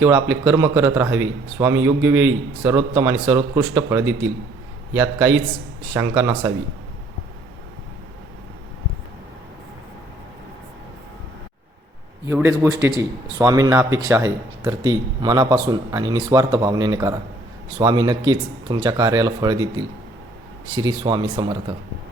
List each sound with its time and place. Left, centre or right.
0.0 s speech: centre
12.2 s speech: centre